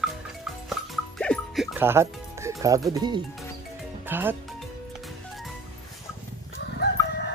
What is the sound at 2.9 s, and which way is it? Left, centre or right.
Speech, centre.